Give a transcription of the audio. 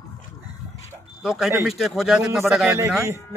तो कहीं पे मिस्टेक हो जाए तो इतना बड़ा गायक भी ना।